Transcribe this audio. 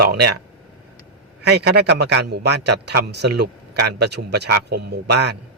2เนี่ย ให้คณะกรรมการหมู่บ้านจัดทำสรุปการประชุมประชาคมหมู่บ้าน